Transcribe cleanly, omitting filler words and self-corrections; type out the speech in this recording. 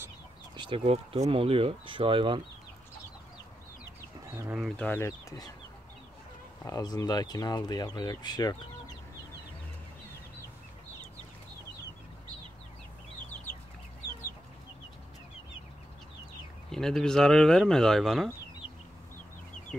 İşte korktuğum oluyor. Şu hayvan hemen müdahale etti. Ağzındakini aldı, yapacak bir şey yok. Yine de bir zarar vermedi hayvana.